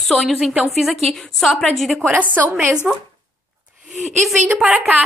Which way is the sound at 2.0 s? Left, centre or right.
Right.